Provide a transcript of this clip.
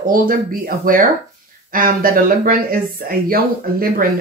Older, be aware that a Libran is a young Libran.